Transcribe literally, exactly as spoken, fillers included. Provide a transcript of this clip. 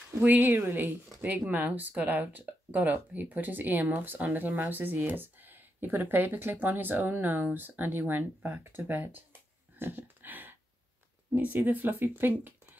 Wearily, Big Mouse got out, got up. He put his earmuffs on Little Mouse's ears. He put a paper clip on his own nose, and he went back to bed. Can you see the fluffy pink?